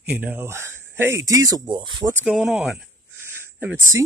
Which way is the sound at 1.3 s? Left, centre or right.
Right.